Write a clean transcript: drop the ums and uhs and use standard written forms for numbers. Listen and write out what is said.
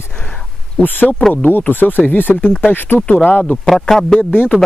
O seu produto, o seu serviço, ele tem que estar estruturado para caber dentro.